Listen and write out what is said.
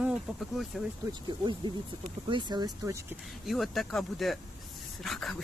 Попеклося листочки, ось дивіться, попеклися листочки. І от така буде срака.